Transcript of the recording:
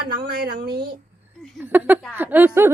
หลังในหลังนี้ บรรยากาศ